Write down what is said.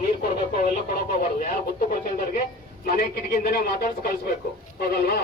ನೀರ್ ಕೊಡ್ಬೇಕು, ಅವೆಲ್ಲ ಕೊಡಕ್ ಹೋಗ್ಬಾರ್ದು. ಯಾರು ಗೊತ್ತು ಪರಿಚಯದವ್ರಿಗೆ ಮನೆ ಕಿಟಕಿಯಿಂದನೇ ಮಾತಾಡ್ಸಿ ಕಳ್ಸ್ಬೇಕು, ಹೌದಲ್ವಾ?